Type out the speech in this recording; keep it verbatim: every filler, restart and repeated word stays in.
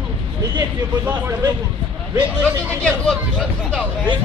Міліцію, будь ласка, ви, Що це таке, хлопці? Що це стало?